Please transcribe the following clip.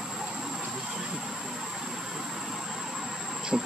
Çok.